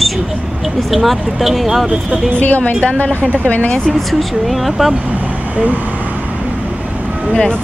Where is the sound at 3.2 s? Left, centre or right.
Right.